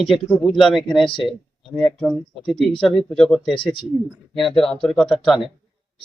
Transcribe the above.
যেটুকু বুঝলাম এখানে এসে, আমি একজন অতিথি হিসাবে পুজো করতে এসেছি এনাদের আন্তরিকতার টানে।